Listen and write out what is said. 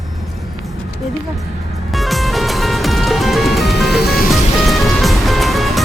Vedika.